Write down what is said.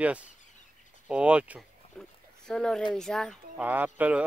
10 o 8. Solo revisar. Ah, pero